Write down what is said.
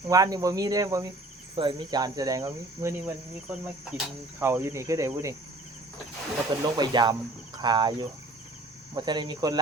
วานนี้บ่มีเด้บ่มีถ้วยมีจานแสดงว่ามีมื้อนี้มันมีคนมากินข้าวอยู่นี่คือได้บุนี่ แล้วเพิ่นลงไปยามขาอยู่ บ่ทันได้มีคน